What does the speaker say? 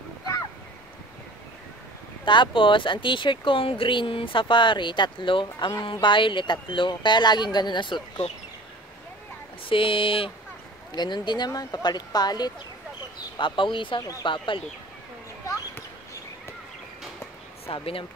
Tapos, ang t-shirt kong green safari, tatlo. Ang violet, tatlo. Kaya laging ganun ang suit ko. Kasi, ganun din naman. Papalit-palit. Papawisan, magpapalit. Sabi ng